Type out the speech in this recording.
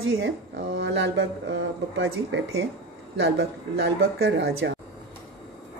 जी हैं, लालबाग बप्पा जी बैठे हैं, लालबाग का राजा।